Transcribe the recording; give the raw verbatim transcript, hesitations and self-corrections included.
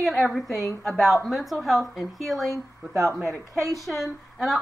And everything about mental health and healing without medication. And I